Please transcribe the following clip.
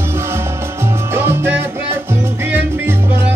Yo te refugié en mis brazos.